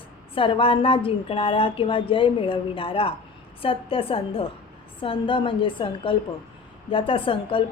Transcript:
सर्वांना जिंकणारा किंवा जय मिळविणारा. सत्यसंध, संध म्हणजे संकल्प, ज्याचा संकल्प.